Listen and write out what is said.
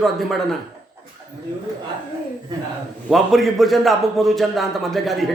ಅದ್ನೇ ಮಾಡೋಣ. ಒಬ್ರಿಗಿಬ್ಬರು ಚಂದ, ಹಬ್ಬಕ್ಕೆ ಮದುವೆ ಚಂದ ಅಂತ ಮೊದಲೇ ಗಾದಿ.